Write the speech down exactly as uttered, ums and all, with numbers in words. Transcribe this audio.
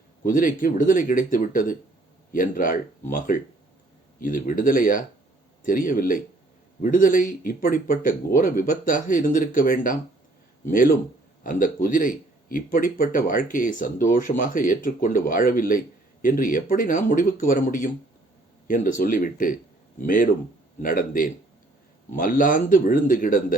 குதிரைக்கு விடுதலை கிடைத்து விட்டது என்றாள் மகள். இது விடுதலையா? தெரியவில்லை. விடுதலை இப்படிப்பட்ட கோர விபத்தாக இருந்திருக்க வேண்டாம். மேலும் அந்த குதிரை இப்படிப்பட்ட வாழ்க்கையை சந்தோஷமாக ஏற்றுக்கொண்டு வாழவில்லை என்று எப்படி நாம் முடிவுக்கு வர முடியும் என்று சொல்லிவிட்டு மேலும் நடந்தேன். மல்லாந்து விழுந்து கிடந்த